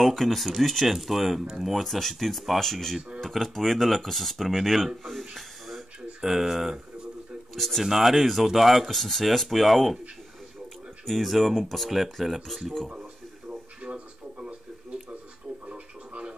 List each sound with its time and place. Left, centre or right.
0.0 s speech: centre
0.8 s speech: centre
5.3 s a sound: centre
6.2 s speech: centre
7.5 s speech: centre
8.0 s speech: centre
11.1 s speech: centre
13.5 s a sound: right
15.7 s a sound: right